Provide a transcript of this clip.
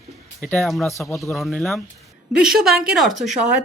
এটাই আমরা শপথ গ্রহণ নিলাম। বিশ্ব ব্যাংকের অর্থ সহায়তা।